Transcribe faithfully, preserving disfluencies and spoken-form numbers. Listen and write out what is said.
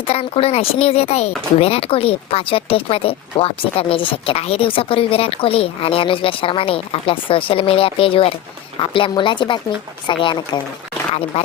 सूत्रांकडून अशी न्यूज येत आहे, विराट कोहली पाचव्या टेस्टमध्ये वापसी करण्याची शक्यता. काही दिवसापूर्वी विराट कोहली आणि अनुष्का शर्माने आपल्या सोशल मीडिया पेजवर आपल्या मुलाची बातमी सगळ्यांना कळवली आणि.